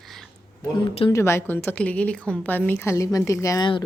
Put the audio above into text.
तुमच्या बायकोन चकली गेली खाऊन, मी खाल्ली म्हणतील काय माझ्यावर.